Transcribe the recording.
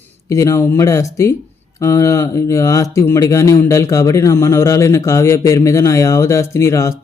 ఇది నా ఉమ్మడి ఆస్తి. ఆస్తి ఉమ్మడిగానే ఉండాలి కాబట్టి నా మనవరాలైన కావ్య పేరు మీద నా యావదాస్తిని.